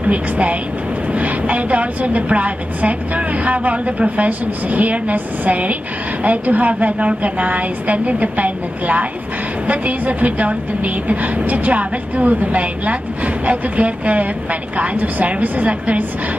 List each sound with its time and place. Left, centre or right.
0.0 s a woman's voice: right